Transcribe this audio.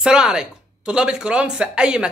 السلام عليكم طلاب الكرام في اي مكان.